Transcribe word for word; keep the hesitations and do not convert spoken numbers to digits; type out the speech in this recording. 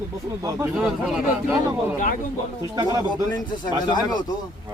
बसूनच बोला. सूचना करा फक्त. ओपनिंगचं सगळ्यांना आम्ही होतो.